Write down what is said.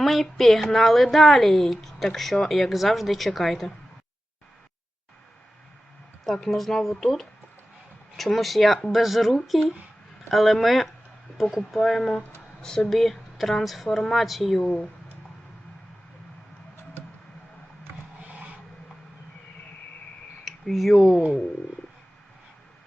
Ми пігнали далі. Так що, як завжди, чекайте. Так, ми знову тут. Чомусь я безрукий, але ми покупаємо собі трансформацію. Йоу.